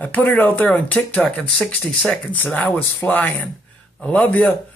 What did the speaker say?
I put it out there on TikTok in 60 seconds, and I was flying. I love you.